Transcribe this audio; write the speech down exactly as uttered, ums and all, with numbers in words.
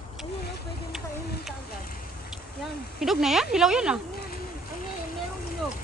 Ayun, oh, pwede mo kainin kaagad. Yan. Hinog na yan? Hilaw yan ah. Yan, yan. Ay, merong hinog.